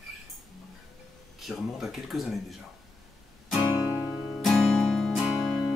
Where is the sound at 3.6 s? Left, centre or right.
Right.